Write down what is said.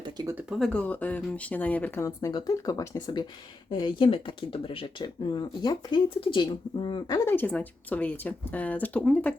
Takiego typowego śniadania wielkanocnego, tylko właśnie sobie jemy takie dobre rzeczy, jak co tydzień. Ale dajcie znać, co wy jecie. Zresztą u mnie tak.